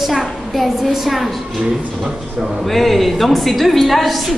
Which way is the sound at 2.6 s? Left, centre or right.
Centre.